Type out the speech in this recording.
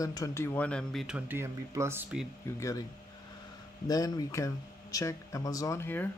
Than 21 MB, 20 MB plus speed you're getting. Then we can check Amazon here.